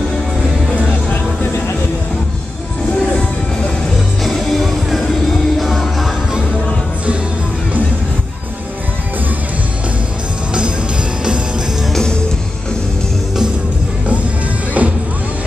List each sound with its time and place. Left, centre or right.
4.2 s music: centre
11.9 s music: centre
14.8 s music: right